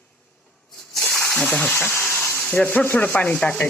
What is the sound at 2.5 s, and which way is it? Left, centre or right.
Sanding, left.